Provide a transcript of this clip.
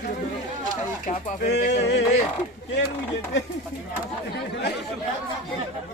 Keru je.